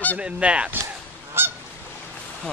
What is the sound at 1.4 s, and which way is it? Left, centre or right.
Goose, right.